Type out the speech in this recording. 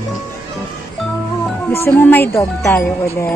Gusto mo may dog tayo ulit?